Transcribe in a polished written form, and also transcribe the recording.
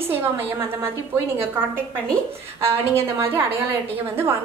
சேவா மையம் அந்த மாதிரி போய் நீங்கள் கான்டாக்ட் பண்ணி நீங்கள் இந்த மாதிரி அடையாள அட்டையை வந்து வாங்கி.